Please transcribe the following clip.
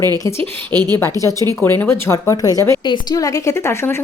রেখেছি, এই দিয়ে বাটি চচ্চড়ি করে নেবো, ঝটপট হয়ে যাবে, টেস্টিও লাগে খেতে, তার সঙ্গে সঙ্গে।